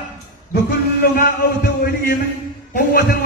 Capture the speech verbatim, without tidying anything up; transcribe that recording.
بكل ما أوتوا إليه من قوة.